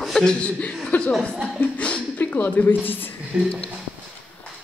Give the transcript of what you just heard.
Хочешь? Пожалуйста, прикладывайтесь.